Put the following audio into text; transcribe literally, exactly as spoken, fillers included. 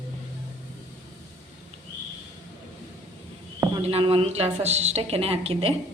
ನೋಡಿ, ನಾನು ಒಂದು ಗ್ಲಾಸ್ ಅಷ್ಟೇ ಕೆನೆ ಹಾಕಿದ್ದೆ.